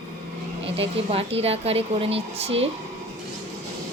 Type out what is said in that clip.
এটাকে বাটির আকারে করে নিচ্ছি।